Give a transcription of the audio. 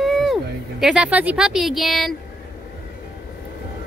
There's that fuzzy puppy again.